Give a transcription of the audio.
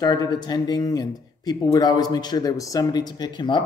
Started attending, and people would always make sure there was somebody to pick him up.